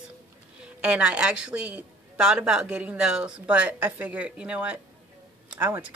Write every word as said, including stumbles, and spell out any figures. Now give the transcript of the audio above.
And I actually thought about getting those, but I figured, you know what? I went to